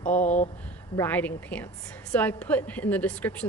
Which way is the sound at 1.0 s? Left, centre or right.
Centre.